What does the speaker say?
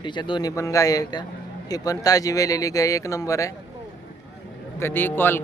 तिच्या दोन्ही पण गाय आहेत त्या. ही पण ताजी वेलेली गाय एक नंबर आहे. कधी कॉल.